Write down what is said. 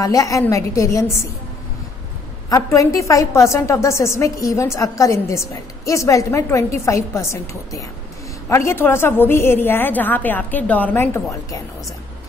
Himalaya and Mediterranean Sea. अब 25% of the seismic events occur in this belt. इस belt में 25% होते हैं और ये थोड़ा सा वो भी एरिया है जहां पे आपके डॉर्मेंट वॉल्केनोज हैं।